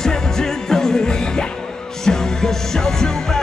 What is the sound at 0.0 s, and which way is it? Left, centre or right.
Music, centre.